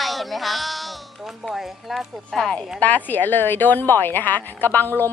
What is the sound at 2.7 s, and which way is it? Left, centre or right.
A woman's voice, left.